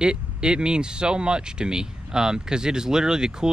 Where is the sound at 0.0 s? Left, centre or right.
Right.